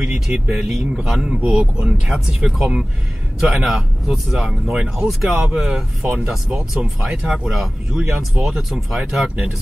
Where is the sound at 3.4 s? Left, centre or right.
Centre.